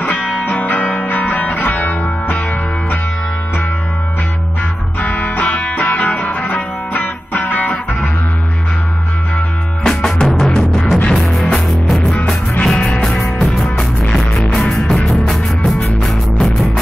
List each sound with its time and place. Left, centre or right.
0.4 s music: left
5.0 s music: left
9.8 s music: centre
12.6 s music: left
13.2 s music: centre
14.0 s music: centre
14.4 s music: centre